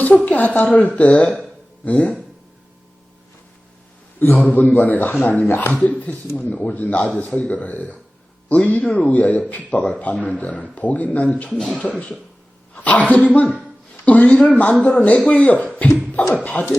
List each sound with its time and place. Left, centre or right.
0.3 s a woman's voice: left
4.2 s speech: left